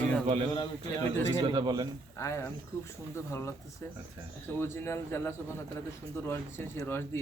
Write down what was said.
বলেন, আপনার অভিজ্ঞতা বলেন। আমি খুব সুন্দর ভালো লাগতেছে। আচ্ছা। একটা অরিজিনাল যে আল্লাহ সুবহানাহু ওয়া তাআলা এত সুন্দর রস দিচ্ছেন, সেই রস দিয়ে।